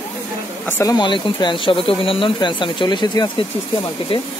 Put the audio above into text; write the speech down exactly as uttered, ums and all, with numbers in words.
আসসালামু আলাইকুম ফ্রেন্ডস, সবাইকে অভিনন্দন। ফ্রেন্ডস, আমি চলে এসেছি আজকে চিশতিয়া মার্কেটে।